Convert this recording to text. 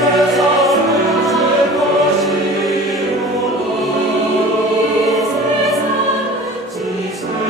세상은 주의 것이로다.